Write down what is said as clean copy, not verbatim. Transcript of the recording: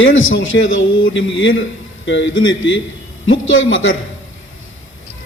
ಏನು ಸಂಶಯ ಅದಾವು, ನಿಮ್ಗೆ ಏನು ಇದನ್ನೈತಿ, ಮುಕ್ತವಾಗಿ ಮಾತಾಡ್ರಿ.